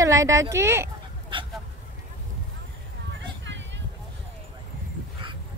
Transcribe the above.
You like doggy?